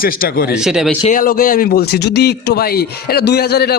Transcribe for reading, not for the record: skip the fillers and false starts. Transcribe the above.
চেষ্টা করি। সেটাই ভাই, সেই আলোকে আমি বলছি যদি একটু ভাই এটা 2000 এটা।